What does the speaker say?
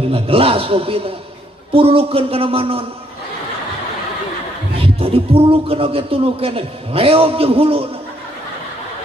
Dina gelas kopina purulukeun kana manon. Tadi purulukeun oge tuluh keneh leog jeung huluna.